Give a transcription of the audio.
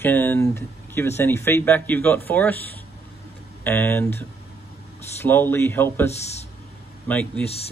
Can give us any feedback you've got for us and slowly help us make this